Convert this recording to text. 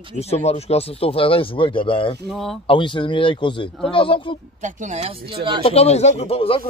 Víš co, Maruško, já jsem to já tady řvu jak debe. No. A oni se ze mě dělají kozy. Tak já zamknu. Tak to ne, já Tak já tady zamknu.